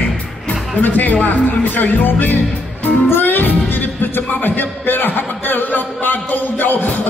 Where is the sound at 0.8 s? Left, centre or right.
Left.